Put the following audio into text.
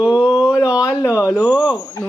โอ้ ร้อนเหรอลูก